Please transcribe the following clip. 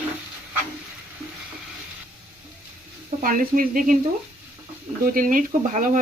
তো condense milk দিয়ে কিন্তু 2-3 মিনিট খুব ভালোভাবে।